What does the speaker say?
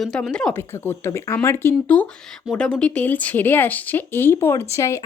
আমাদের অপেক্ষা করতে হবে। আমার কিন্তু মোটামুটি তেল ছেড়ে আসছে। এই পর্যায়ে।